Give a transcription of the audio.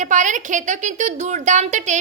পারেন, খেতেও কিন্তু দুর্দান্ত।